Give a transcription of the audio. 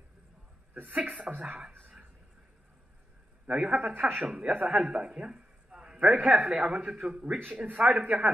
The six of the hearts. Now you have a Taschen, yes, a handbag, yeah? Very carefully, I want you to reach inside of your